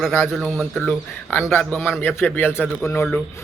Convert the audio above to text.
రాజులు, మంత్రులు, అనురాధ మనం FABL చదువుకున్న వాళ్ళు.